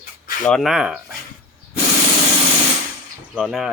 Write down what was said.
ล้อหน้า ล้อหน้า